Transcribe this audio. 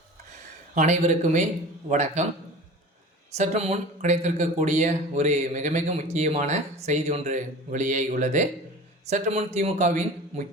அனைவருக்குமே வணக்கம். சற்று முன் கிடைத்திருக்கக்கூடிய ஒரு மிக மிக முக்கியமான செய்தி ஒன்று வெளியாகியுள்ளது. சற்று முன் திமுகவின்